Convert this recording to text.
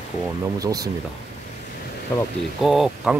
공원 너무 좋습니다. 차박지 꼭.